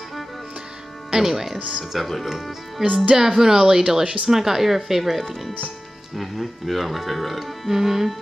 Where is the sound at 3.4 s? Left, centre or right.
Centre.